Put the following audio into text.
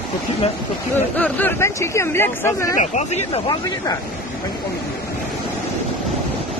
Çok gitme, çok gitme. Dur dur dur, ben çekiyorum, bir dakika sal bana. Fazla gitme, fazla gitme, fazla gitme. Ben.